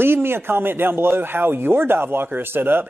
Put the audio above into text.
Leave me a comment down below how your dive locker is set up.